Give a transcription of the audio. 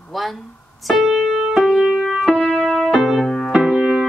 1, 2, 3, 4.